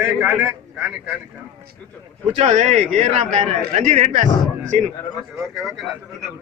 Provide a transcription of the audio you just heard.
కూర్చో. ఏ Ram Ranjith head pass scene. Okay.